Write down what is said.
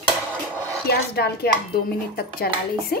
प्याज डाल के आप 2 मिनट तक चला ले इसे।